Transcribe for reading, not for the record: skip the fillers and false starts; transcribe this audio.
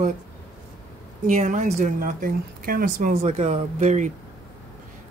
But yeah, mine's doing nothing. Kind of smells like a very